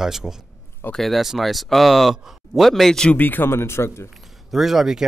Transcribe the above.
High School. Okay, that's nice. What made you become an instructor? The reason I became